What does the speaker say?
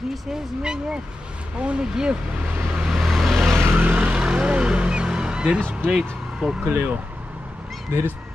He says, yeah. Only give. There is plate for Cleo. There is.